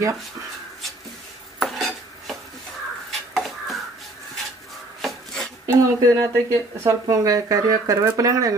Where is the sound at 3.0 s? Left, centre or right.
Centre.